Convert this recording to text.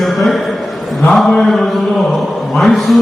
రాబోయే రోజుల్లో మైసూర్.